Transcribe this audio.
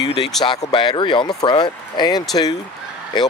Deep cycle battery on the front and two